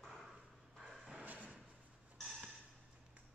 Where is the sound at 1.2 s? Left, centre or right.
Right.